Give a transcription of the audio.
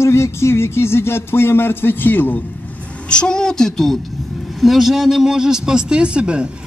Черв'яків, які з'їдять твоє мертве тіло. Чому ти тут? Невже не можеш спасти себе?